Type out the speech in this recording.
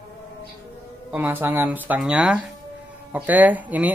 Pemasangan stangnya. Oke, ini.